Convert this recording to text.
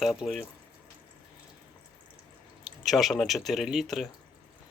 Теплою. Чаша на 4 літри.